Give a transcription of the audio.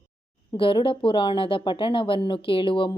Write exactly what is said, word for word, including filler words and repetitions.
ಗರುಡ ಪುರಾಣದ ಪಠಣವನ್ನು ಕೇಳುವ.